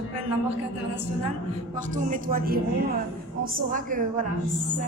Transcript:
La marque internationale, partout où Métoile iront, on saura que voilà, c'est